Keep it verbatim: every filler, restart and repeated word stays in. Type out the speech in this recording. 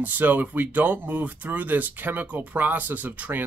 So if we don't move through this chemical process of trans